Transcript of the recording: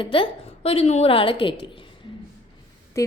ഒരു 100 ആളെ കയറ്റി.